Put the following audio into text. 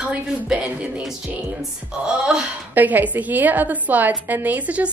Can't even bend in these jeans. Ugh. Okay, so here are the slides, and these are just